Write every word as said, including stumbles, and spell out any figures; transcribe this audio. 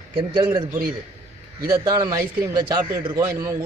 கெமிக்கலுங்கிறது புரியுது. இதைத்தான் நம்ம ஐஸ்கிரீமில் சாப்பிட்டுக்கிட்டு இருக்கோம். இனிமேல்.